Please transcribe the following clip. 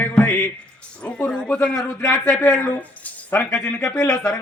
రూపు రూపు రుద్రాక్ష పేర్లు సరంక జినక పిల్ల.